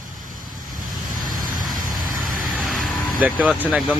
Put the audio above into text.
দেখতে পাচ্ছেন একদম।